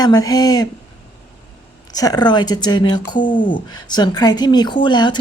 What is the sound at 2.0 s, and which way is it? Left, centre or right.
Speech, centre.